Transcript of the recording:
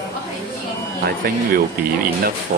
I think will be enough for.